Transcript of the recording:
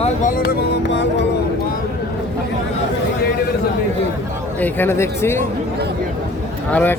এইখানে দেখছি আরো।